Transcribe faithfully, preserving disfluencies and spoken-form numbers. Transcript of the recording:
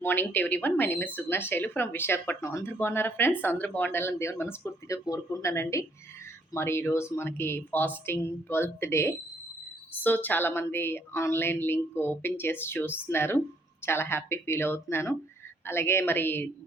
Morning to everyone. My name is Suguna Shailu from Visakhapatnam. అందరూ బాగున్నారా friends? అందరూ బాగుండాలని దేవుని మనస్ఫూర్తిగా కోరుకుంటున్నానండి. మరి ఈరోజు మనకి fasting twelfth day. So చాలామంది online link open చేసి చూస్తున్నారు. చాలా హ్యాపీ ఫీల్ అవుతున్నాను. అలాగే మరి.